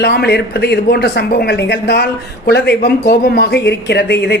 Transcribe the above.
இல்லாமல் இருப்பது, இது போன்ற சம்பவங்கள் நிகழ்ந்தால் குலதெய்வம் கோபமாக இருக்கிறது. இதை